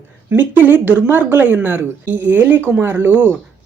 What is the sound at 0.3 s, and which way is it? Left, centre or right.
Speech, right.